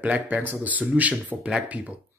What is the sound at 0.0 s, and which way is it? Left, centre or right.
Speech, right.